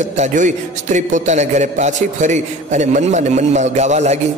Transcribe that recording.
જોઈ સ્ત્રી પોતાના ઘરે પાછી ફરી અને મનમાં ને મનમાં ગાવા લાગી.